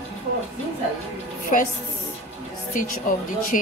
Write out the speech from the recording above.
First stitch of the chain.